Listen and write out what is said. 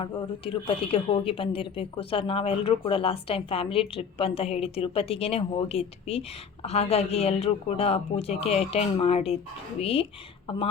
ಮಾಡುವವರು ತಿರುಪತಿಗೆ ಹೋಗಿ ಬಂದಿರಬೇಕು. ಸರ್, ನಾವೆಲ್ಲರೂ ಕೂಡ last time family trip ಅಂತ ಹೇಳಿ ತಿರುಪತಿಗೇ ಹೋಗಿದ್ವಿ. ಹಾಗಾಗಿ ಎಲ್ಲರೂ ಕೂಡ ಪೂಜೆಗೆ ಅಟೆಂಡ್ ಮಾಡಿದ್ವಿ.